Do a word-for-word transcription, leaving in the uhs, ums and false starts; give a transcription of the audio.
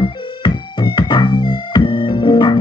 (no speech)